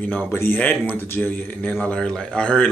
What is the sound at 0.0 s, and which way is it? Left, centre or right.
Speech, left.